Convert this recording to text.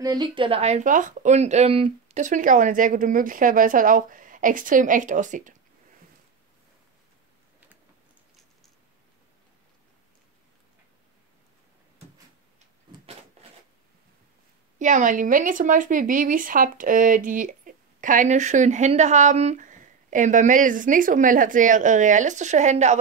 Und dann liegt er da einfach. Und das finde ich auch eine sehr gute Möglichkeit, weil es halt auch extrem echt aussieht. Ja, meine Lieben, wenn ihr zum Beispiel Babys habt, die keine schönen Hände haben, bei Mel ist es nicht so, Mel hat sehr realistische Hände, aber